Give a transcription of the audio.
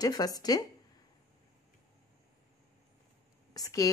First scale.